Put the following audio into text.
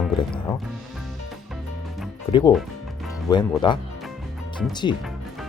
안 그랬나요? 그리고 두부엔 뭐다? 김치!